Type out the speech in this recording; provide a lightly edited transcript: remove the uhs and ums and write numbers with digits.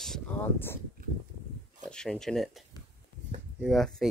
Aren't. That's strange, isn't it? You have